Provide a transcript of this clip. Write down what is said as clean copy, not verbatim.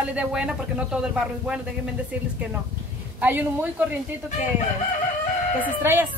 De buena, porque no todo el barro es bueno, déjenme decirles que no. Hay uno muy corrientito que se estrella.